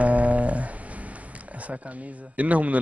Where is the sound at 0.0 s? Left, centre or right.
Right.